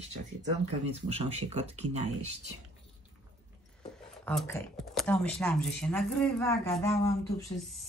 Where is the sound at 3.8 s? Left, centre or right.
Centre.